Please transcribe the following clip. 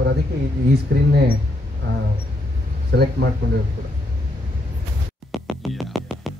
ಅದಕ್ಕೆ ಈ ಸ್ಕ್ರೀನ್ನೇ ಸೆಲೆಕ್ಟ್ ಮಾಡ್ಕೊಂಡಿರೋದು ಕೂಡ.